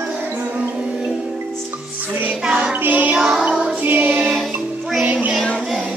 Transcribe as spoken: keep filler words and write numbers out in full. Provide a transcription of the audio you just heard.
Sweep out the old year, bring in the